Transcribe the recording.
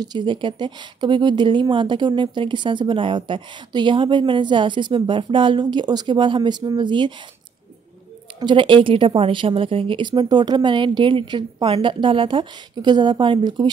चीज़ें कहते हैं, कभी कोई दिल नहीं मानता कि उन्होंने पता नहीं किस तरह से बनाया होता है। तो यहाँ पर मैंने ज़्यादा से इसमें बर्फ़ डाल लूँगी और उसके बाद हम इसमें मज़ीद जो है 1 लीटर पानी शामिल करेंगे। इसमें टोटल मैंने 1.5 लीटर पानी डाला था क्योंकि ज़्यादा पानी बिल्कुल भी।